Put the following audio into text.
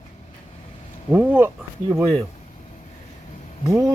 우와, 이게 뭐예요? 무.